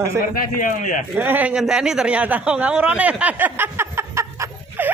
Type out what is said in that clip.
Gambar tadi ya, Om ya. Ngenteni ternyata ngawurane.